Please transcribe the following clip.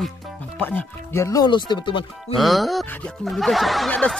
Wih, nampaknya dia lolos teman-teman. Wih, tadi aku memegang sepertinya ada.